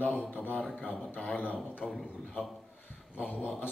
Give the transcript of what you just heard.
अल्लाह तबारक व तआला व कौलुहुल हक व हुवा।